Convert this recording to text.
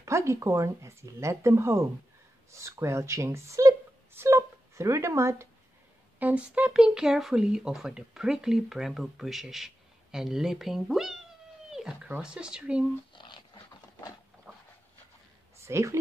Puggy Corn as he led them home, squelching slip, slop through the mud and stepping carefully over the prickly bramble bushes and leaping whee across the stream. Safely.